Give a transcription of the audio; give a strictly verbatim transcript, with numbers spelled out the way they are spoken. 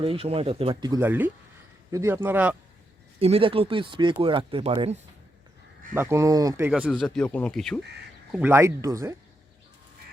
এই সময়টাতে পার্টিকুলারলি যদি আপনারা ইমিডাক্লোপিড স্প্রে করে রাখতে পারেন বা কোনো পেগাসিস জাতীয় কোনো কিছু খুব লাইট ডোজে।